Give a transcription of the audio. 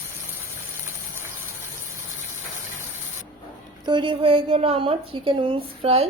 তৈরি হয়ে গেল আমার chicken wings fry.